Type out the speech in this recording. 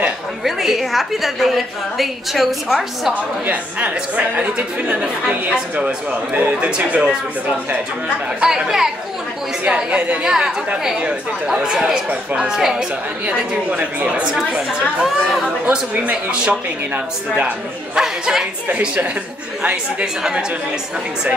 I'm really happy that they chose our song. Yeah, and it's great. And they did Finland a few years ago as well. The two girls with the blonde hair. Do you remember? Yeah, Kuun Kuiskaaja. Yeah, they did that video. That was quite fun as well. So, and yeah, they do one every year. That's good fun too. Also, we met you shopping in Amsterdam by the train station. I see, I'm a journalist, nothing safe.